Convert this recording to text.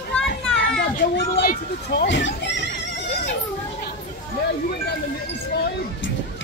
Now go all the way to the top. Yeah, you went down the little slide.